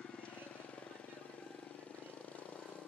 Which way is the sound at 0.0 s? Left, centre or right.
Left.